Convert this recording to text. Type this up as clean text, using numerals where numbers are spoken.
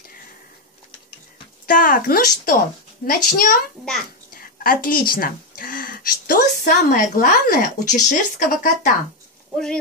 Так, ну что, начнем? Да. Отлично. Что самое главное у чеширского кота?